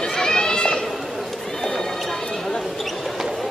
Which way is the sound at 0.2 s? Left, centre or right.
Left.